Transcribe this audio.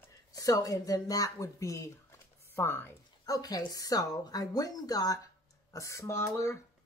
So, and then that would be fine. Okay, so I went and got a smaller